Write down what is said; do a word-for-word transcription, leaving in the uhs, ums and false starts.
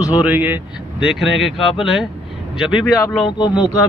हो रही है, देखने के काबिल है। जब भी आप लोगों को मौका।